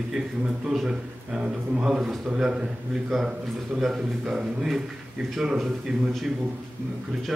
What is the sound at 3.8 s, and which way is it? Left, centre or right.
Speech, centre.